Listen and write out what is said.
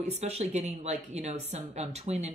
Especially getting like, you know, some twin